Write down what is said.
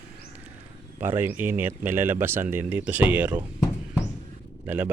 Para yung init may lalabasan din dito sa yero. Lalabas.